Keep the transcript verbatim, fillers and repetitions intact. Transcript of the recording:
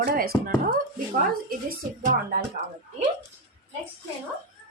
కూడా వేసుకున్నాను, because ఇది స్టిఫ్గా ఉండాలి కాబట్టి. నెక్స్ట్ నేను.